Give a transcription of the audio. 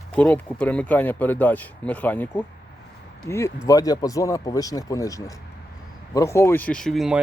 Коробку перемикання передач механіку і два діапазона повишених, понижених. Враховуючи, що він має